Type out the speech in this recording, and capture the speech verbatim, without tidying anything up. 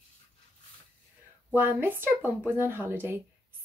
While Mister Bump was on holiday,